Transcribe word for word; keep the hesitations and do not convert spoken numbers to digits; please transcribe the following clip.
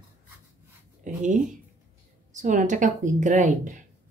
Hii. So unataka kuigrind.